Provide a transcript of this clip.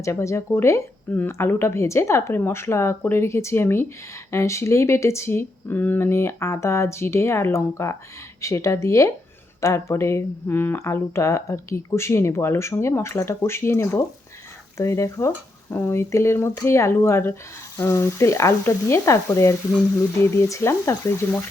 ভাজা ভাজা করে আলুটা ভেজে তারপরে মশলা করে রেখেছি আমি, শিলেই বেটেছি, মানে আদা, জিরে আর লঙ্কা, সেটা দিয়ে তারপরে আলুটা আর কি কষিয়ে নেব, আলুর সঙ্গে মশলাটা কষিয়ে নেব। তো এই দেখো ওই তেলের মধ্যেই আলু আর তেল আলুটা দিয়ে তারপরে আর কি নুন হলুদ দিয়ে দিয়েছিলাম। তারপরে এই যে মশলা।